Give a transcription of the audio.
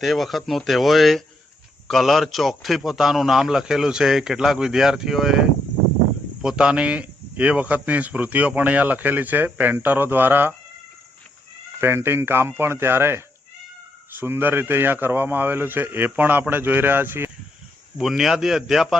તે વખતનું તેઓએ કલર ચોકથી પોતાનું નામ લખેલું છે. કેટલાક વિદ્યાર્થીઓએ પોતાની એ વખતની સ્મૃતિઓ પણ અહીંયા લખેલી છે. પેન્ટરો દ્વારા પેન્ટિંગ કામ પણ ત્યારે સુંદર રીતે અહીંયા કરવામાં આવેલું છે, એ પણ આપણે જોઈ રહ્યા છીએ. બુનિયાદી અધ્યાપન.